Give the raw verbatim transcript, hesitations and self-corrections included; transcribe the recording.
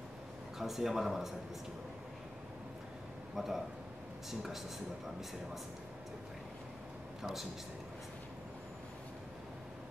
完成はまだまだ先ですけど、また進化した姿は見せれますんで、絶対に楽しみにしていてください。